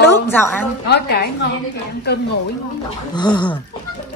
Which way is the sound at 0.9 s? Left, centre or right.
Left.